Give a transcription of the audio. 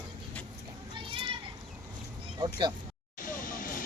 Out cam.